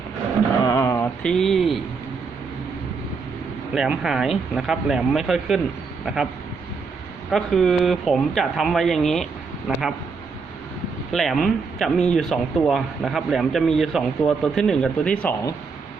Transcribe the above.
ที่ แหลมหายนะครับ แหลมไม่ค่อยขึ้นนะครับ ก็คือผมจะทำไว้อย่างนี้นะครับ แหลมจะมีอยู่2ตัวนะครับ แหลมจะมีอยู่2ตัวตัวที่1กับตัวที่2